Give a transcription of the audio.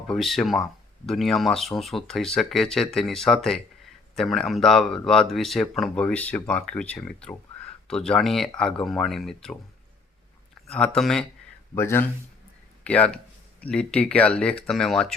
ભવિષ્યમાં દુનિયામાં શું શું થઈ શકે છે તેની સાથે તેમણે અમદાવાદ વિશે પણ ભવિષ્ય ભાંખ્યું છે મિત્રો. તો જાણીએ આગમવાણી મિત્રો. આ તમે ભજન કે આ લીટી કે આ લેખ તમે વાંચ્યો.